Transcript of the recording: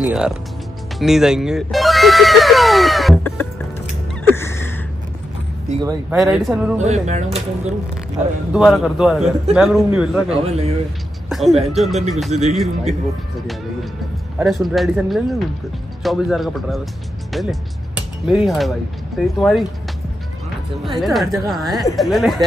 यार नहीं जाएंगे। ठीक है भाई, भाई रेडिसन में रूम ले। मैडम को फोन करूं? अरे दोबारा कर, दोबारा कर, मैम रूम नहीं मिल रहा कहीं। नहीं और बहन जो अंदर नहीं घुसने देगी रूम के। वो आ जाएगी। अरे सुन, रेडिसन ले ले रूम पे 24,000 का पड़ रहा है बस, ले ले। मेरी हाँ भाई, तेरी तुम्हारी तो हर जगह है। ले ले।